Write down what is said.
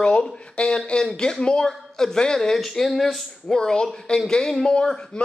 And get more advantage in this world and gain more